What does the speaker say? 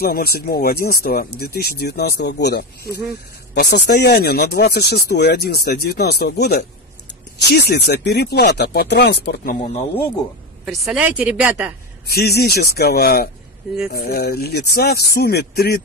Числа 07.11.2019 года. По состоянию на 26.11.2019 года числится переплата по транспортному налогу. Представляете, ребята? Физического лица в сумме.